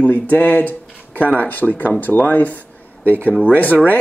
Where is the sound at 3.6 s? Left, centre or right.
Left.